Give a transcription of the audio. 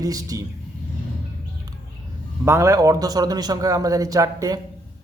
30টি। বাংলায় অর্ধ স্বরধ্বনির সংখ্যা আমরা জানি 4টে।